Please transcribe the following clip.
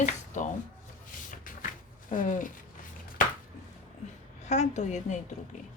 Jest to H do 1 drugiej.